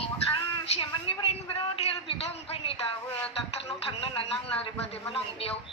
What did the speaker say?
आं सेमोननिफ्रायनो बिराद हेल्प बिदों, ओमफ्राय नै दाबो डाक्टारनाव थांनो होननानै आंना ओरैबायदिमोन, आं बेयाव।